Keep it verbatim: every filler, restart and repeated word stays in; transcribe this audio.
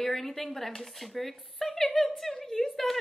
Or anything, but I'm just super excited to use them.